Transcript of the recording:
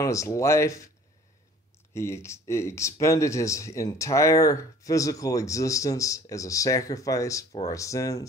His life. He expended his entire physical existence as a sacrifice for our sins.